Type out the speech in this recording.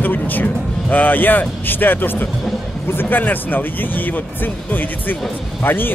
Сотрудничаю. Я считаю то, что музыкальный арсенал и вот, ну, и Цимбалс, они